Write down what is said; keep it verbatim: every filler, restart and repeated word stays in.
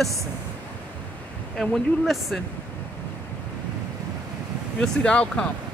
Listen. And when you listen, you'll see the outcome.